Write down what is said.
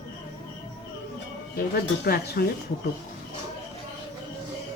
এবার দুটো একসঙ্গে ফুটুক।